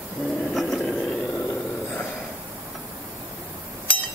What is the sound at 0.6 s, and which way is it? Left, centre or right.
Vehicle, centre.